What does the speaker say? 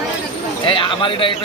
এই আমার এটা।